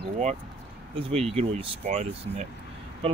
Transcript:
Wipe. This is where you get all your spiders and that. But